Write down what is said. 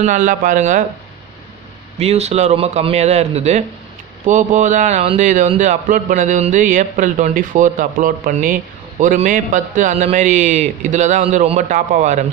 நல்லா பாருங்கள், வியூஸ்லாம் ரொம்ப கம்மியாக தான் இருந்தது. போக போக தான் நான் வந்து இதை வந்து அப்லோட் பண்ணது வந்து ஏப்ரல் 24 அப்லோட் பண்ணி ஒரு மே 10 அந்த மாதிரி இதில் தான் வந்து ரொம்ப டாப்பாக ஆரம்பிச்சு.